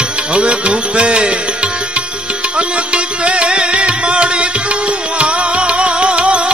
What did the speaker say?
હવે ધૂપે અને દીપે માડી તું.